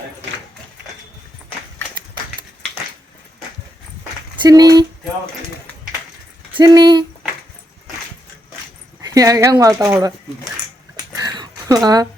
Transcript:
ಚಿನ್ನಿ, ಚಿನ್ನಿ, ಹೆಂಗೆ ಮಾಡ್ತಾವ ನೋಡು. ಹಾಂ.